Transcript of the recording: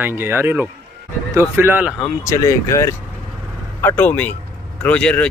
आएंगे यार ये लोग। तो फिलहाल हम चले घर ऑटो में, क्रोजर।